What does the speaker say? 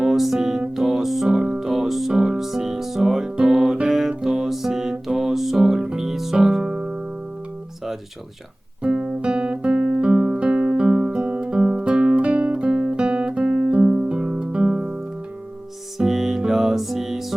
Si, do, sol, do, sol, si, sol, do, re, do, si, do, sol, mi, sol. Sadece çalacağım. Si, la, si,